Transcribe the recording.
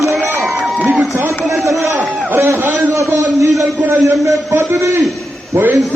నీకు చేతనైతలేదా? అరే హైదరాబాద్ నీదనుకున్న ఎంఏ పద్ధతి పోయిన.